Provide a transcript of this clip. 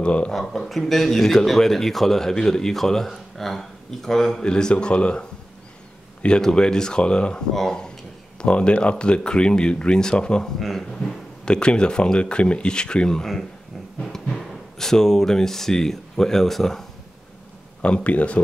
Got. But cream then you got to wear the e-collar. Have you got the e-collar? E-collar. Elizabeth collar. You have to wear this collar. Oh, okay. Oh, then after the cream, you rinse off. The cream is a fungal cream, each cream. So let me see what else. Armpit also.